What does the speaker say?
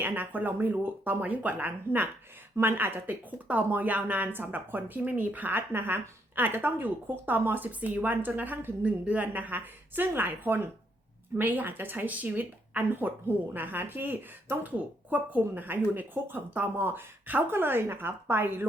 อนาคตเราไม่รู้ตมยิ่งกว่าล้างหนัก มันอาจจะติดคุกตมยาวนานสำหรับคนที่ไม่มีพาสนะคะ อาจจะต้องอยู่คุกตม14 วันจนกระทั่งถึง 1 เดือนนะคะ ซึ่งหลายคน ไม่อยากจะใช้ชีวิตอันหดหู่นะคะ ที่ต้องถูกควบคุมนะคะ อยู่ในคุกของตมเขาก็เลยนะคะไปล